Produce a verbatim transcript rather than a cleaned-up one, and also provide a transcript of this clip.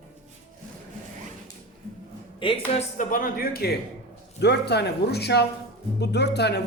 Egzersizde bana diyor ki dört tane vuruş çal. Bu dört tane.